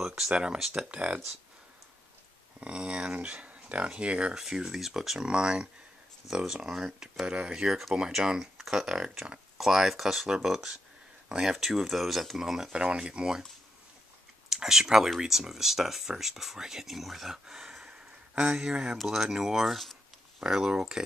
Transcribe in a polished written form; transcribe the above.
Books that are my stepdad's. And down here, a few of these books are mine. Those aren't. But here are a couple of my Clive Cussler books. I only have two of those at the moment, but I want to get more. I should probably read some of his stuff first before I get any more, though. Here I have Blood Noir by Laurel K.